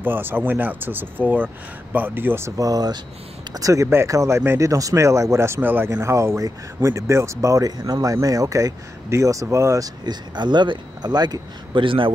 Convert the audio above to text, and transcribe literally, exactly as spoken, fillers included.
Sauvage. I went out to Sephora, bought Dior Sauvage. I took it back, I was like, man, this don't smell like what I smell like in the hallway. Went to Belk's, bought it, and I'm like, man, okay, Dior Sauvage, is, I love it, I like it, but it's not.